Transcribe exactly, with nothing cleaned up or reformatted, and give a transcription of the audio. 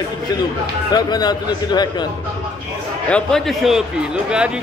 Aqui de sinuca. Para o canal Sinuquinha do Recanto. É o Ponte Chopp, lugar de